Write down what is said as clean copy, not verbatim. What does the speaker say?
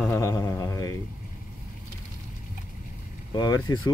Ay. A ver si sube.